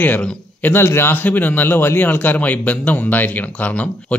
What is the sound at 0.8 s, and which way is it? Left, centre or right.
A man's voice, left.